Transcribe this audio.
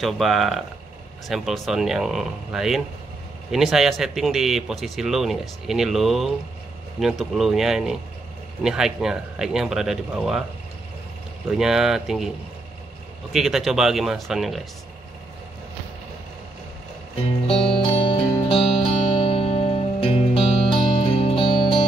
Coba sampel sound yang lain. Ini saya setting di posisi low nih guys. Ini low, ini untuk low-nya ini. Ini high-nya, high-nya berada di bawah, low-nya tinggi. Oke, kita coba gimana soundnya guys.